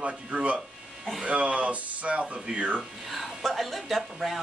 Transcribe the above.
Like you grew up south of here. Well, I lived up around.